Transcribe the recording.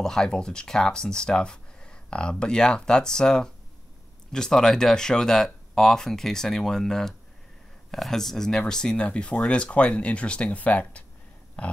The high voltage caps and stuff. But yeah, that's just thought I'd show that off in case anyone has never seen that before. It is quite an interesting effect.